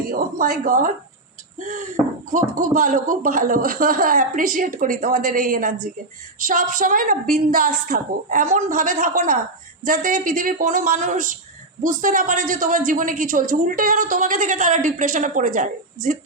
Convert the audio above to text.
ও মাই god, খুব খুব ভালো, খুব ভালো। অ্যাপ্রিসিয়েট করি তোমাদের এই এনার্জিকে। সব সময় না বিন্দাস থাকো, এমনভাবে থাকো না যাতে পৃথিবীর কোনো মানুষ বুঝতে না পারে যে তোমার জীবনে কি চলছে। উল্টে যেন তোমাকে দেখে তারা ডিপ্রেশনে পড়ে যায় যে।